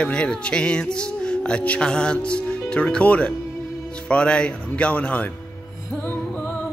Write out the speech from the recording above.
Haven't had a chance to record it. It's Friday and I'm going home.